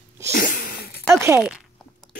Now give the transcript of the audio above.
Okay.